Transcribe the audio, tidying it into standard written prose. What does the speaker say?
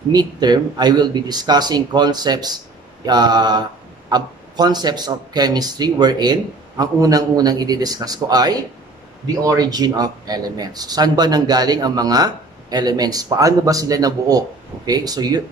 Midterm, I will be discussing concepts of chemistry wherein ang unang-unang i-discuss ko ay the origin of elements. Saan ba nanggaling ang mga elements? Paano ba sila nabuo? Okay, so